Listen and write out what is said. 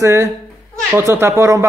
Po co ta porąba?